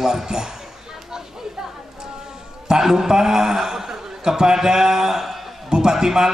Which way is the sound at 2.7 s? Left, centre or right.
Centre.